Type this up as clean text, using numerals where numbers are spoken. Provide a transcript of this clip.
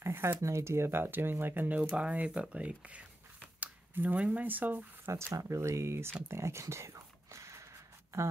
I had an idea about doing like a no buy, but like knowing myself, that's not really something I can do.